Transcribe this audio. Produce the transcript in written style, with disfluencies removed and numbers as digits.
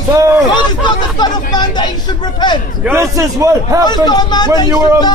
Sir. God is not the Son of Man that he should repent. This is what happens when you are a